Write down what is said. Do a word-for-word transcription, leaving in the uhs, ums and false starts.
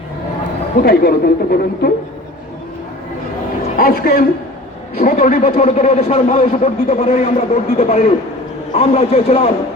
কোথায় গণতন্ত্র বলুন তো? আজকে সতেরোটি বছর ধরে দেশের মানুষ ভোট দিতে পারেনি, আমরা ভোট দিতে পারিনি। আমরা চেয়েছিলাম।